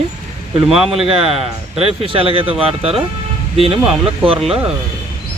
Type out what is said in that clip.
వీళ్ళు మామూలుగా dry fish ఎలాగైతే వాడతారో దీన్ని మామూలుగా కూరలో.